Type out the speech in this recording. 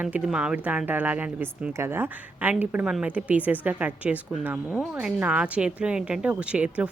ఇది మామిడి తాండ్ర లాగా అనిపిస్తుంది కదా. అండ్ ఇప్పుడు మనమైతే పీసెస్గా కట్ చేసుకుందాము. అండ్ నా చేతిలో ఏంటంటే ఒక చేతిలో